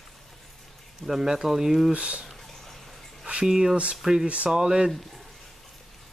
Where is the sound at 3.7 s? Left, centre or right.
Right.